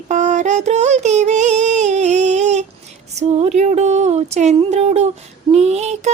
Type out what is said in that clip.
పారద్రోల్తివే. సూర్యుడు చంద్రుడు నీ.